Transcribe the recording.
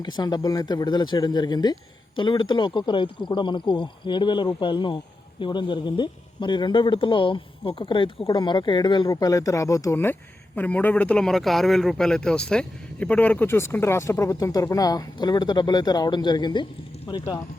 కిసాన్ డబ్బులను అయితే విడుదల చేయడం జరిగింది. తొలి విడతలో ఒక్కొక్క రైతుకు కూడా మనకు 7,000 రూపాయలను ఇవ్వడం జరిగింది. మరి రెండో విడతలో ఒక్కొక్క రైతుకు కూడా మరొక 7,000 రూపాయలు అయితే రాబోతూ ఉన్నాయి. మరి మూడో విడతలో మరొక 6,000 రూపాయలు అయితే వస్తాయి. ఇప్పటి వరకు చూసుకుంటే రాష్ట్ర ప్రభుత్వం తరపున తొలి విడత డబ్బులు అయితే రావడం జరిగింది. మరి ఇక